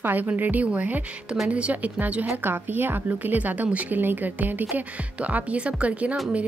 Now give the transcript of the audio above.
500 ही हुए हैं। तो मैंने सोचा इतना जो है काफ़ी है, आप लोग के लिए ज़्यादा मुश्किल नहीं करते हैं, ठीक है। तो आप ये सब करके ना मेरे।